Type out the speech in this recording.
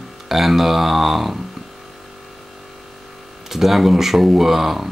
And today I'm gonna show